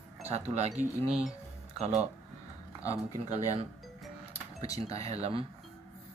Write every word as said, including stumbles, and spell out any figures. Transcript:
Satu lagi ini, kalau uh, mungkin kalian pecinta helm.